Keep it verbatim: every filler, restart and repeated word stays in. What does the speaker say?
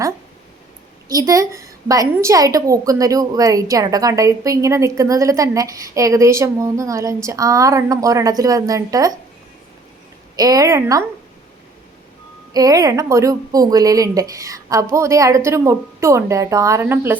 ഇത് ബഞ്ചായിട്ട് പൂക്കുന്നൊരു വെറൈറ്റിയാണ് കേട്ടോ. കണ്ടോ, ഇപ്പം ഇങ്ങനെ നിൽക്കുന്നതിൽ തന്നെ ഏകദേശം മൂന്ന് നാല് അഞ്ച് ആറെണ്ണം ഒരെണ്ണത്തിൽ വന്നിട്ട് ഏഴെണ്ണം ഏഴെണ്ണം ഒരു പൂങ്കുലയിലുണ്ട്. അപ്പോൾ ഇതേ അടുത്തൊരു മൊട്ടും ഉണ്ട് കേട്ടോ. ആറെണ്ണം പ്ലസ്.